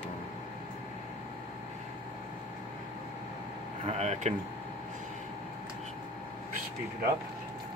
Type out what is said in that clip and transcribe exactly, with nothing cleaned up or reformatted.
I can speed it up.